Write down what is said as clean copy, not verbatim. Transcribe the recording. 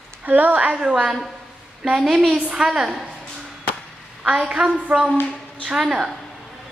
Hello everyone, my name is Helen. I come from China.